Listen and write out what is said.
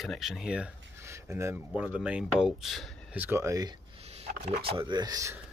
connection here, and then one of the main bolts has got a, it looks like this.